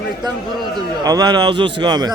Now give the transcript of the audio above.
Gurur duyuyorum. Allah razı olsun abi.